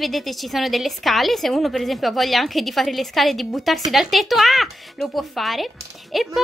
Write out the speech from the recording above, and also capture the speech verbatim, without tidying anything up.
Vedete, ci sono delle scale, se uno per esempio ha voglia anche di fare le scale e di buttarsi dal tetto, ah, lo può fare. E poi